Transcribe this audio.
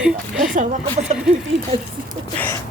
Kasama ko pa sa Pilipinas.